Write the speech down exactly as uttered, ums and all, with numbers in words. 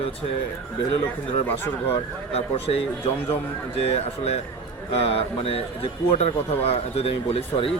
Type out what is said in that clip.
হচ্ছে বেহুলা লক্ষিন্দরের বাসর ঘর, তারপর সেই জমজম যে আসলে মানে যে কুয়াটার কথা যদি আমি বলি, সরি।